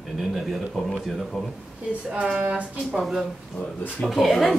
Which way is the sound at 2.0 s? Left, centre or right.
Centre.